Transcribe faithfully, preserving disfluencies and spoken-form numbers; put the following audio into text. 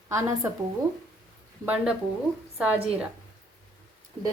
అనాస పువ్వు, బండ పువ్వు, సాజీరా.